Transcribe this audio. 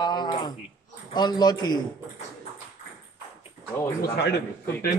Unlucky. Unlucky. When was the last time you played?